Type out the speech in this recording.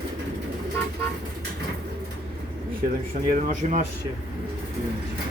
71, 18. 5.